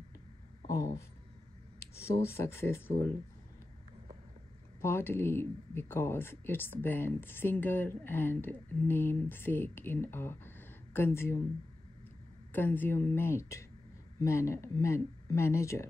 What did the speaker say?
Off so successful partly because its band singer and namesake in a consummate manager.